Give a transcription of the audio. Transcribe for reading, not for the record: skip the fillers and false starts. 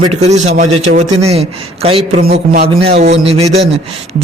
आंबेडकरी समाजाच्या वतीने काही प्रमुख मागण्या व निवेदन.